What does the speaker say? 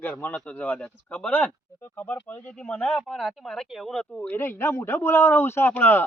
ઘરમાં નતો જવા દેતો, ખબર હે ને? એ તો ખબર પડી જતી મને, પણ રાતે મારે કેવું નતું. એને એના મોઢા બોલાવવાનું છે આપડે.